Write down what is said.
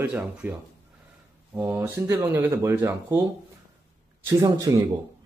멀지 않고요. 신대방역에서 멀지 않고 지상층이고.